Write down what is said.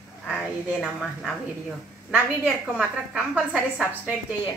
ఇదేనమ్మా నా వీడియో. నా వీడియోకు మాత్రం కంపల్సరీ సబ్స్క్రైబ్ చేయండి.